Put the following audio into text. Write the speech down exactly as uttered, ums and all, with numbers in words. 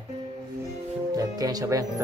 Đẹp keng sao ben.